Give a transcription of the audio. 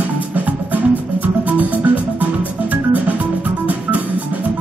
(no speech)